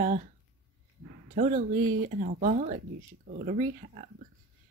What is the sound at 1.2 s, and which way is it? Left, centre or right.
Speech, right.